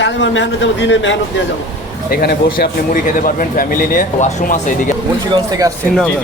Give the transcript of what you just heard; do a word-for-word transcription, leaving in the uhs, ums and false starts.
আমার মেহনত যাবো, দিনে মেহনত নিয়ে যাবো। এখানে বসে আপনি মুড়ি খেতে পারবেন ফ্যামিলি নিয়ে। ওয়াশরুম আছে এদিকে। মুন্সিগঞ্জ থেকে আসছেন?